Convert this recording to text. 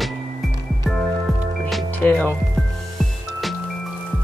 Where's your tail?